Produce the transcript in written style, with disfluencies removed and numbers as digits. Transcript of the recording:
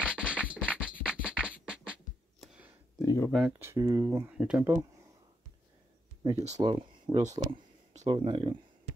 Then you go back to your tempo, make it slow, real slow, slower than that even.